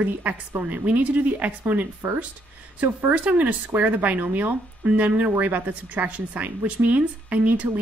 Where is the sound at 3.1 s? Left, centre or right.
Right.